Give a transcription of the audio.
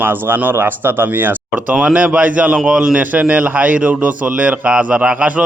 মাঝখানোর রাস্তাত আমি আছি। বর্তমানে বাইজান অকল ন্যাশনাল হাই রোডও চলের কাজ, আর আকাশের।